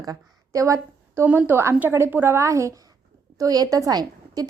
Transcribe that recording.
तेव्हा तो म्हणतो, आमच्याकडे पुरावा आहे, तो येतच आहे.